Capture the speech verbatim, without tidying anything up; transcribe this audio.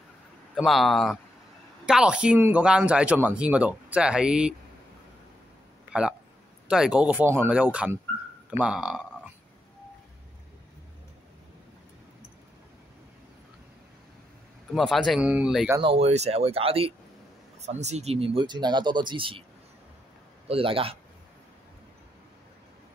咁啊，家樂軒嗰間就喺俊民軒嗰度，即係喺係啦，都係嗰個方向嘅啫，好近。咁啊，咁啊，反正嚟緊我會成日會搞一啲粉絲見面會，請大家多多支持，多謝大家。